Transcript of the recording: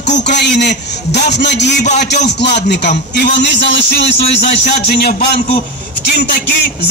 України дав надії багатьом вкладникам, і вони залишили свої заощадження в банку. Втім, такі